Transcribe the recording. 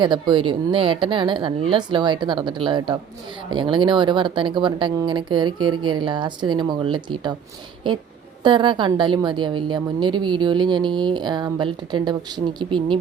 കിതപ്പ് വരും. ഇന്ന് ഏട്ടനാണ് നല്ല സ്ലോ ആയിട്ട് നടന്നിട്ടുള്ളത് കേട്ടോ. അപ്പോൾ ഞങ്ങളിങ്ങനെ ഓരോ വർത്താനൊക്കെ പറഞ്ഞിട്ട് അങ്ങനെ കയറി കയറി കയറി ലാസ്റ്റ് ഇതിന്റെ മുകളിലെത്തിട്ടോ. എത്ര കണ്ടാലും മതിയാവില്ല. മുന്നേ ഒരു വീഡിയോയിൽ ഞാൻ ഈ അമ്പലം ഇട്ടിട്ടുണ്ട്. പക്ഷെ എനിക്ക് പിന്നെ.